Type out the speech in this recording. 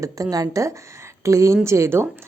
എടുത്തും കണ്ടിട്ട് ക്ലീൻ ചെയ്തു.